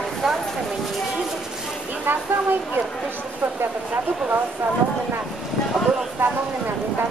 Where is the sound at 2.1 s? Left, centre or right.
Right.